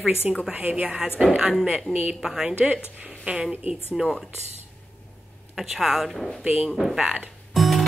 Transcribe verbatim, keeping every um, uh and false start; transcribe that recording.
Every single behavior has an unmet need behind it, and it's not a child being bad.